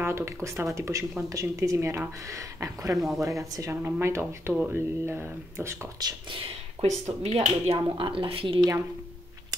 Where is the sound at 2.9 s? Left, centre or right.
Centre.